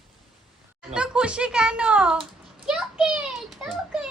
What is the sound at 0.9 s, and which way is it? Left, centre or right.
Speech, centre.